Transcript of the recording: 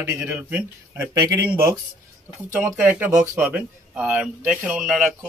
Digital print, মানে packeting box. তো খুব চমৎকার একটা বক্স পাবেন। আর দেখেন ওনারা খুব।